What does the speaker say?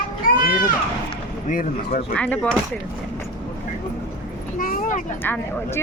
നീ ഇരുന്നോ, കുഴപ്പമില്ല. അതിന്റെ പുറത്തിരുന്നു. ആ.